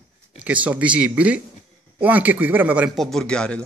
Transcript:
che sono visibili, o anche qui, che però mi pare un po' volgare.